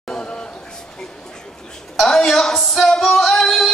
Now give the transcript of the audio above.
أيحسب أن.